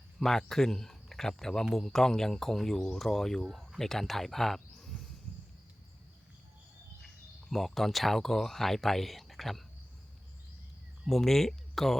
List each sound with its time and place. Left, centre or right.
0.2 s a man's voice: centre
7.0 s speech: centre
11.0 s speech: centre